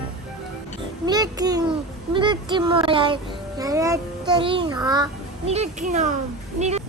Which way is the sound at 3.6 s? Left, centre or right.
Centre.